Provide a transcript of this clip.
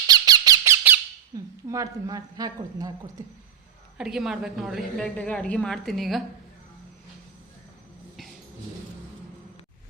ಹ್ಞೂ, ಮಾಡ್ತೀನಿ ಮಾಡ್ತೀನಿ, ಹಾಕ್ಕೊಡ್ತೀನಿ ಹಾಕ್ಕೊಡ್ತೀನಿ. ಅಡುಗೆ ಮಾಡ್ಬೇಕು ನೋಡಿರಿ, ಬೇಗ ಬೇಗ ಅಡುಗೆ ಮಾಡ್ತೀನಿ ಈಗ.